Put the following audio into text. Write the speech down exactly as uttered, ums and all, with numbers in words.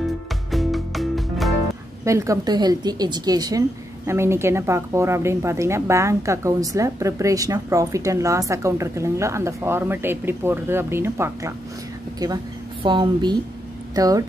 Welcome to Healthy Education. நம்ம இன்றைக்கி என்ன பார்க்க போகிறோம் அப்படின்னு பார்த்தீங்கன்னா, bank அக்கௌண்ட்ஸில் preparation of profit and loss account இருக்கு இல்லைங்களா, அந்த ஃபார்மெட் எப்படி போடுறது அப்படின்னு பார்க்கலாம். ஓகேவா? Form B third.